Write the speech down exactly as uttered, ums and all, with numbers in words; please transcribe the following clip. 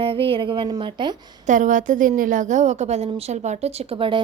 అవి ఇరగవన్నమాట. తర్వాత దీన్ని ఇలాగా ఒక పది నిమిషాల పాటు చిక్కబడే.